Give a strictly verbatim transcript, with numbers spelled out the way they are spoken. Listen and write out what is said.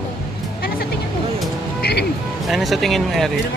Ano sa tingin mo? Ano sa tingin mo, Eric?